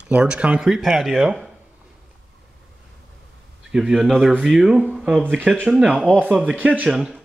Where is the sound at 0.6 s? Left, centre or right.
Centre.